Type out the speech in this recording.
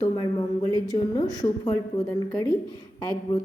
তোমার মঙ্গলের জন্য সুফল প্রদানকারী এক ব্রত।